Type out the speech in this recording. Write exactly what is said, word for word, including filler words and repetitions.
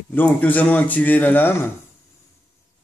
Donc nous allons activer la lame.